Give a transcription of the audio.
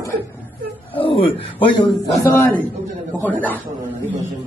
Sasa wale wakaona da.